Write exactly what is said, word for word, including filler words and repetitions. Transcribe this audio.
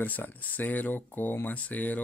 Universal, cero coma cero.